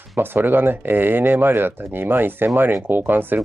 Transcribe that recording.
それがね、ANA マイルだったら2万1000マイルに交換する。